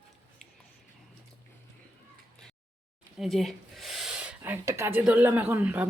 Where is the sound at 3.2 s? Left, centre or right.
Centre.